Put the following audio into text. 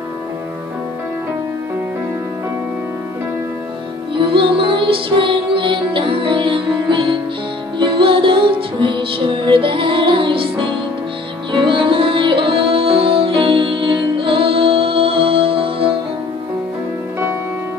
You are my strength when I am weak. You are the treasure that I seek. You are my all in all.